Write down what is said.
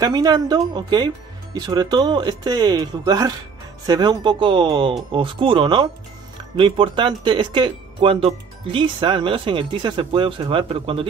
Caminando, ¿ok? Y sobre todo este lugar se ve un poco oscuro, ¿no? Lo importante es que cuando Lisa, al menos en el teaser se puede observar, pero cuando